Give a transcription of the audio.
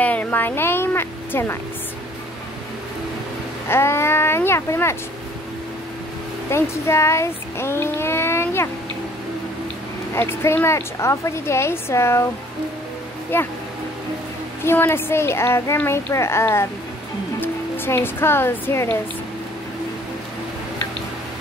And my name, 10 likes. And yeah, pretty much. Thank you guys, and yeah. That's pretty much all for today, so yeah. If you want to see Grim Reaper change clothes, here it is.